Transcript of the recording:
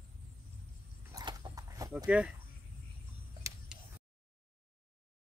Okay.